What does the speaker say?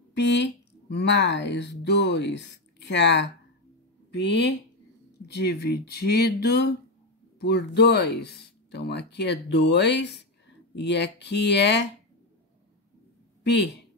Pi mais 2k pi dividido por 2. Então, aqui é 2 e aqui é pi.